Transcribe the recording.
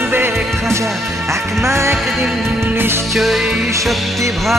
খাঁচা এক না একদিন নিশ্চয়ই সত্যি।